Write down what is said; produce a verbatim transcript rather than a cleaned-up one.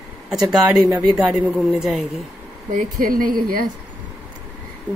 अच्छा गाड़ी में, अब ये गाड़ी में घूमने जाएगी। भाई ये खेल नहीं गई है।